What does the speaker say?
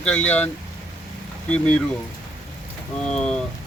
కళ్యాణ్కి మీరు.